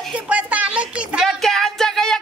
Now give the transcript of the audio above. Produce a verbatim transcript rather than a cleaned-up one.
की बैताले की। ये केहन जगह।